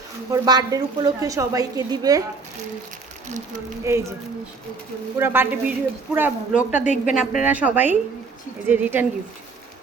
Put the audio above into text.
ওর বার্থডের উপলক্ষে সবাইকে দিবে। এই যে পুরো বার্থডে, পুরো ব্লগটা দেখবেন আপনারা সবাই। এই যে রিটার্ন গিফট।